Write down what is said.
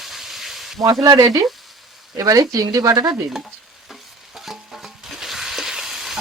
মশলা ready. এবারে চিংড়ি বাটাটা দিয়ে দিচ্ছি।